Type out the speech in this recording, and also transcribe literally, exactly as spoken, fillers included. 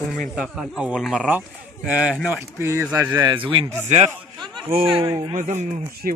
المنطقة لأول مرة. آه، هنا واحد ال paysage زوين بزاف ومازال نمشيو.